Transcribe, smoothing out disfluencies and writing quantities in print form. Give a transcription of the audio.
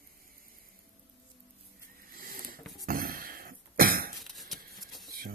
Все.